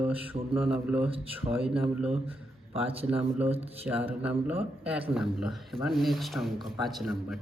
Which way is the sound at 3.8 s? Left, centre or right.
Centre.